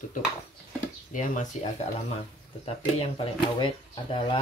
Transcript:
Tutup. Dia masih agak lama. Tetapi yang paling awet adalah.